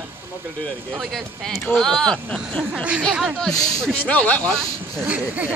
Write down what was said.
I'm not going to do that again. Oh, he goes pants. Oh. I can smell that one.